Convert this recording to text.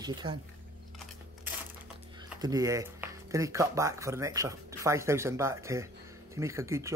You can. Didn't he cut back for an extra 5,000 baht to make a good job?